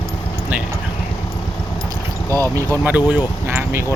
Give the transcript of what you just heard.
นี่ ก็มีคนมาดูอยู่นะฮะมีคน